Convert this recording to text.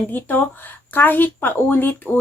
Dito, kahit paulit-ulit.